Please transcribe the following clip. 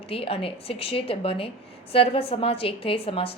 અને શિક્ષિત બને, સર્વ સમાજ એક થઈ સમાજ.